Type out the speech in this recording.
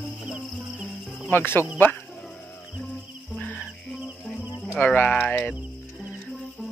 Magsugba. Alright.